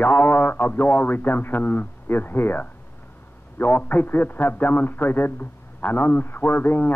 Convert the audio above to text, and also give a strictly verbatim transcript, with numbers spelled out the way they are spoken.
Hour of your redemption is here. Your patriots have demonstrated an unswerving.